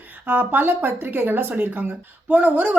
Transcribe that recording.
பல பத்திரிகைகள்ல சொல்லியிருக்காங்க. போன ஒரு